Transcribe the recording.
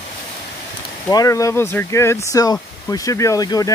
Water levels are good, so we should be able to go down.